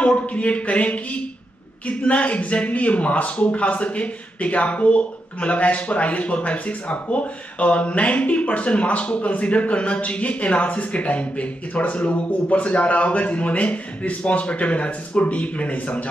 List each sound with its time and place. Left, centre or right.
0.0 s speech: left